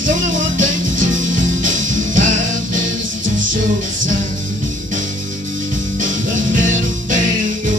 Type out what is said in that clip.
There's only one thing to do. 5 minutes to showtime. The metal band.